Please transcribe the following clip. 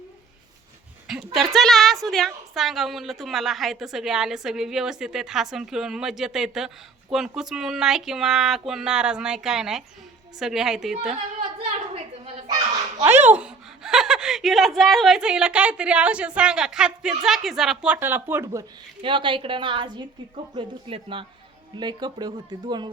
तर चला, असू द्या, सांगा म्हणलं तुम्हाला. हाय तर सगळे आले, सगळे व्यवस्थित आहेत, हसून खेळून मज्जेत येतं. कोण कुचमून नाही किंवा कोण नाराज नाही, काय नाही, सगळे आहेत इथं. अयो, हिला जाड व्हायचं, हिला काहीतरी औषध सांगा. खात पीत जा की जरा पोटाला पोटभर. हे का इकडं ना आज इतकी कपडे धुतलेत ना, लय कपडे होते दोन.